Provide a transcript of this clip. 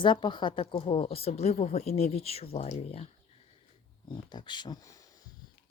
Запаха такого особливого і не відчуваю я. О, так що.